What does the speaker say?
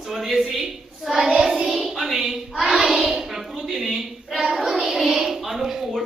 સ્વદેશી સ્વદેશી અને અને પ્રકૃતિને પ્રકૃતિને અનુકૂળ.